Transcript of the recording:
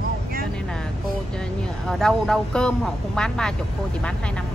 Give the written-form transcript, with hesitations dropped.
Cho nên là cô như ở đâu đâu cơm họ cũng bán 30, cô chỉ bán 25.